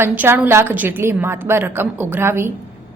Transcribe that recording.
95 લાખ જેટલી માતબર રકમ ઉઘરાવી.